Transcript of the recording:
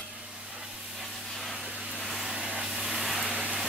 (no speech)